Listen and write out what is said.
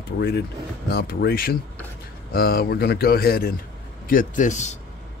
Operated operation. We're going to go ahead and get this.